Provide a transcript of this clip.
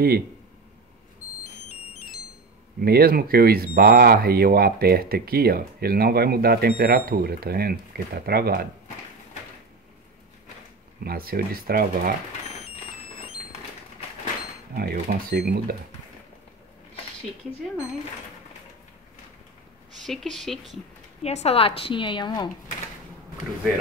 E mesmo que eu esbarre e eu aperte aqui, ó, ele não vai mudar a temperatura, tá vendo? Porque tá travado. Mas se eu destravar, aí eu consigo mudar. Chique demais. Chique, chique. E essa latinha aí, amor? Cruzeiro.